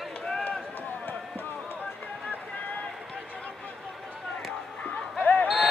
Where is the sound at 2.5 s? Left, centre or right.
Left.